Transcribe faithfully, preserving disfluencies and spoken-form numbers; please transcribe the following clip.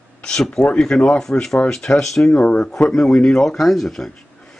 support you can offer as far as testing or equipment. We need all kinds of things.